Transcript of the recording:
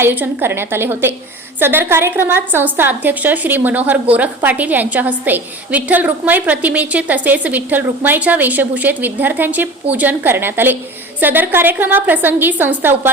आयोजन करण्यात आले होते. सदर कार्यक्रमात संस्था अध्यक्ष श्री मनोहर गोरख पाटील यांच्या हस्ते विठ्ठल रुक्माई प्रतिमेचे तसेच विठ्ठल रुक्माईच्या वेशभूषेत विद्यार्थ्यांचे पूजन करण्यात आले. सदर कार्यक्रमाप्रसंगी संस्था.